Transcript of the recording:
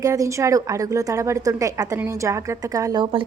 దించాడు. అడుగులు తడబడుతుంటే అతనిని జాగ్రత్తగా లోపలికి.